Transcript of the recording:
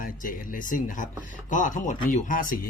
JS Racing นะครับ ก็ทั้งหมดมีอยู่ 5 สี